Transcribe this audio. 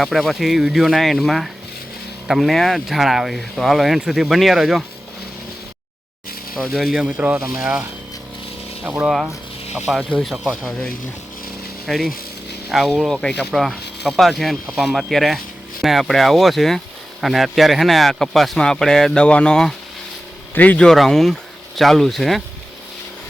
આપણે પછી વિડીયોના એન્ડમાં તમને જણાવીશ. તો હાલો, એન્ડ સુધી બન્યા રહેજો. તો જોઈ લ્યો મિત્રો, તમે આ આપણો આ કપાસ જોઈ શકો છો. જોઈ લ્યો, રેડી. આવો કંઈક આપણો કપાસ છે અને કપામાં અત્યારે આપણે આવો છે અને અત્યારે છે ને આ કપાસમાં આપણે દવાનો ત્રીજો રાઉન્ડ ચાલુ છે.